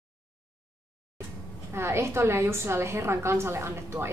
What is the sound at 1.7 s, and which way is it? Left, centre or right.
A woman's voice, right.